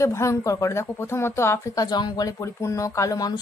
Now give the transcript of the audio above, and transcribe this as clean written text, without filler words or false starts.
ভয়ঙ্কর করে। দেখো, প্রথমত আফ্রিকা জঙ্গলে পরিপূর্ণ, কালো মানুষ।